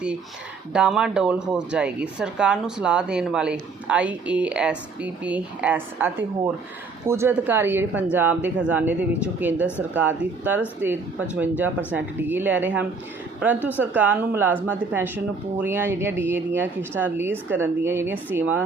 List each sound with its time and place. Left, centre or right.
0.7 s speech: centre